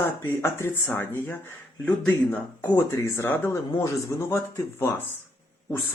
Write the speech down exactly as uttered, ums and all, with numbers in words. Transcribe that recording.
Етапі отрицання людина, котрій зрадили, може звинуватити вас у.